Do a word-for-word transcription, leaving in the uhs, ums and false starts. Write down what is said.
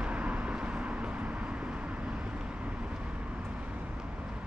(no speech)